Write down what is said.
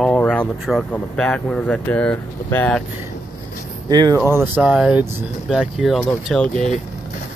All around the truck, on the back windows right there, the back, even on the sides, back here on the tailgate.